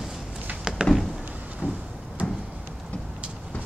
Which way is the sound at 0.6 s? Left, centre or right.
Centre.